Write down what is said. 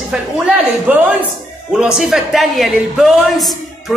الأولى لل bones، والوظيفة الثانية لل bones.